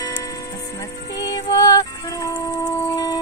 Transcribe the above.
Посмотри вокруг.